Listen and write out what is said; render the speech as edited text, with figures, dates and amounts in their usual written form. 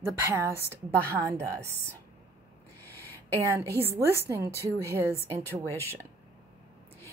the past behind us. And he's listening to his intuition.